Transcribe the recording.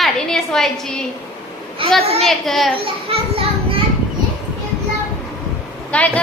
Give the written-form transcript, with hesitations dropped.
साडी नेसवायची, तोच मेकअप. काय?